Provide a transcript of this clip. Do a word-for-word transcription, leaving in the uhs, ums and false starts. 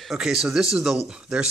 Okay, so this is the, they're